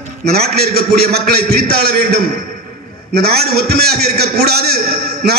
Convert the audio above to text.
இந்த நாட்டில் இருக்கக்கூடிய மக்களை பிரித்தாள வேண்டும், இந்த நாடு ஒற்றுமையாக இருக்கக்கூடாது.